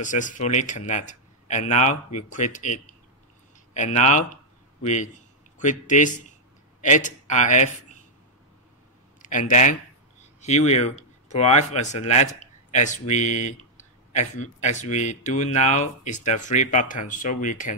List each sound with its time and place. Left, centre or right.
0.0 s speech: left
9.2 s speech: left